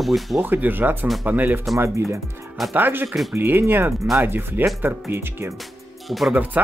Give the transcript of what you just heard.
будет плохо держаться на панели автомобиля, а также крепление на дефлектор печки. У продавца